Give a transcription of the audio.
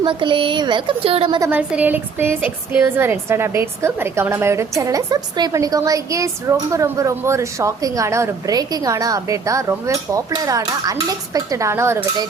மக்களே, welcome to நம்ம Tamil serial express. Exclusive and instant அப்டேட்ஸ்க்கு மறக்காம நம்ம யூடியூப் சேனலை சப்ஸ்கிரைப் பண்ணிக்கோங்க. எஸ், ரொம்ப ரொம்ப ரொம்ப ஒரு ஷாக்கிங்கான ஒரு பிரேக்கிங்கான அப்டேட் தான். ரொம்பவே பாப்புலரான அன்எக்ஸ்பெக்டடான ஒரு விஜய்.